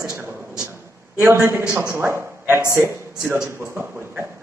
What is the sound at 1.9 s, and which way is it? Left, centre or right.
A man's voice, right.